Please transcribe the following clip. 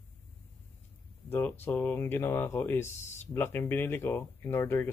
So, ang ginawa ko is black yung binili ko, in order ko.